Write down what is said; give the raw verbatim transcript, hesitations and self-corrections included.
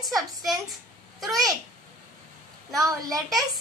Substance through it. Now let us